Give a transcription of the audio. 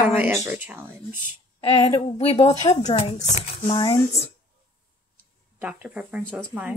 Have I Ever challenge. And we both have drinks. Mine's Dr. Pepper, and so is mine.